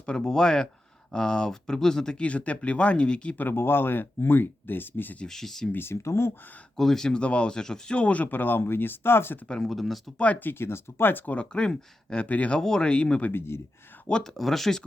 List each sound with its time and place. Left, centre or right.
0.0 s speech: centre
2.2 s speech: left
3.3 s speech: left
5.2 s speech: centre
5.7 s speech: left
6.7 s speech: centre
7.2 s speech: left
7.9 s speech: left
9.6 s speech: centre
10.4 s speech: left
11.3 s speech: centre
12.5 s speech: centre
13.3 s speech: left
14.3 s speech: centre